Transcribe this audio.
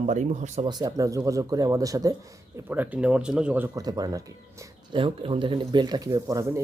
Imo WhatsApp আছে, আপনারা যোগাযোগ করে আমাদের সাথে এই প্রোডাক্টটি নেওয়ার জন্য যোগাযোগ করতে পারেন আর কি। যাই হোক, এখন দেখেন বেলটা কীভাবে পরাবেন।